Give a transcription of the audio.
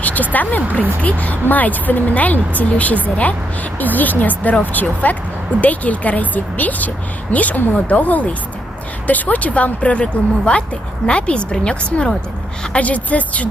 Що саме бруньки мають феноменальний цілющий заряд і їхній оздоровчий ефект у декілька разів більший, ніж у молодого листя. Тож хочу вам прорекламувати напій з бруньок смородини, адже це